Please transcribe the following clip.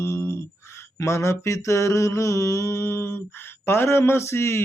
మన పితరులు పరమశి.